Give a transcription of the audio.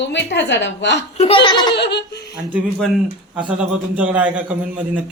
तो मिठाचा डब्बा. आणि तुम्ही पण असा डबा तुमच्याकडे आहे का, कमेंटमध्ये नक्की.